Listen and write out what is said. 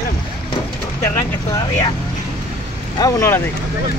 No te arranques todavía. Vámonos ahora sí.